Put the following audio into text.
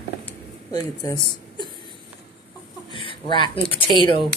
Look at this. Rotten potato.